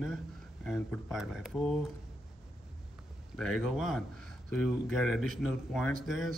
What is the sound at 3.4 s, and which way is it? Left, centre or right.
Speech, centre.